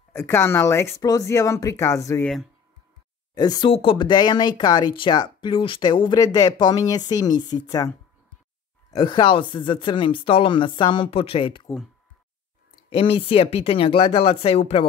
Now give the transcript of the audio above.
Kanal Eksplozija vam prikazuje. Sukob Dejana i Karića, pljušte uvrede, pominje se i Misica. Haos za crnim stolom na samom početku. Emisija Pitanja gledalaca je upravo